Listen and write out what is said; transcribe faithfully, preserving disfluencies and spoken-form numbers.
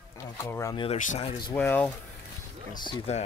I'll go around the other side as well. You can see that.